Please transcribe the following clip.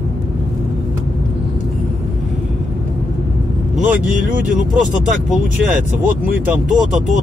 Многие люди, ну просто так получается. Вот мы там то-то, то-то.